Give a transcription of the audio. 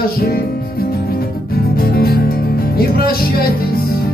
Жить. Не прощайтесь.